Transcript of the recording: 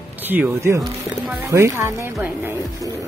के हो त्यो? मलाई थाहा नै भएन यो के हो।